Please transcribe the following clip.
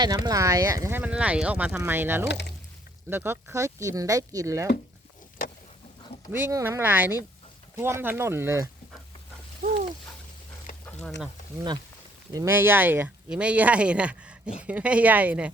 น้ำลายอ่ะจะให้มันไหลออกมาทำไมล่ะลูก เดี๋ยวก็ค่อยกินได้กินแล้ว วิ่งน้ำลายนี่ท่วมถนนเลย มันนะนะอีแม่ใหญ่อะอีแม่ใหญ่นะอีแม่ใหญ่เนี่ย